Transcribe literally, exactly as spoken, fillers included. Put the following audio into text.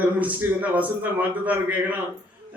முடிச்சுட்டு வந்தா வசந்தம் மாட்டுதான் கேட்குறான்.